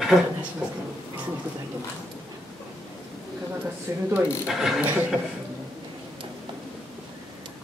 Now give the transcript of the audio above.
話しますけど、エスニックザイトが。なかなか鋭い。